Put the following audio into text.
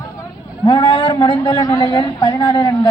3 over முடிந்துள்ள நிலையில் 14 ரன்கள்.